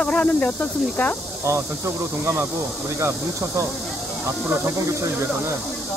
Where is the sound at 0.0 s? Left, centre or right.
Centre.